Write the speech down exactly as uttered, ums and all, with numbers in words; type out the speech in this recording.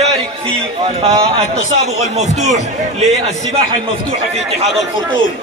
في التسابق المفتوح للسباحة المفتوحة في اتحاد الخرطوم.